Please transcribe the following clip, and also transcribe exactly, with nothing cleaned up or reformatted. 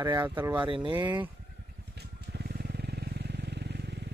Areal terluar ini.